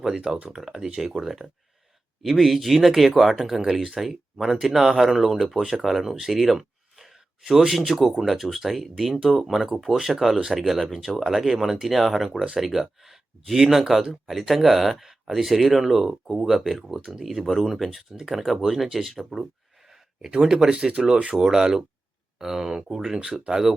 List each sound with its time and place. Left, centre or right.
0.0 s speech: centre
20.3 s speech: centre
20.7 s speech: right